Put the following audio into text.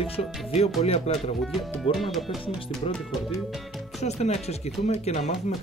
Δείξω δύο πολύ απλά τραγούδια που μπορούμε να τα παίξουμε στην πρώτη χορδή, ώστε να εξασκηθούμε και να μάθουμε.